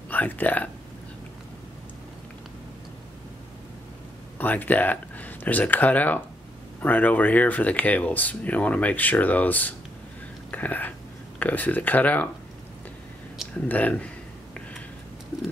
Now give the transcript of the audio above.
Like that. Like that. There's a cutout right over here for the cables. You want to make sure those kind of go through the cutout. And then